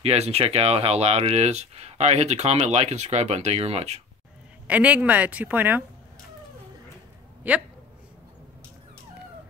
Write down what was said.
You guys can check out how loud it is. All right, hit the comment, like, and subscribe button. Thank you very much. Enigma 2.0. Yep.